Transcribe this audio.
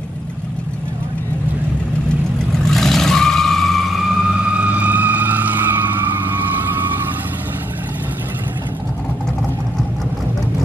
(no speech)